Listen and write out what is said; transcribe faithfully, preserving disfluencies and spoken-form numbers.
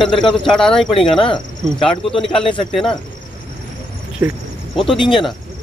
अंदर का तो चार्ट आना ही पड़ेगा ना, चार्ट को तो निकाल नहीं सकते ना, वो तो देंगे ना।